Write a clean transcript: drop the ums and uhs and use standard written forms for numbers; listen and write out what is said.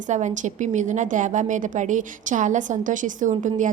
అని చెప్పి మిథున దేవా మీద పడి చాలా సంతోషిస్తూ ఉంటుంది.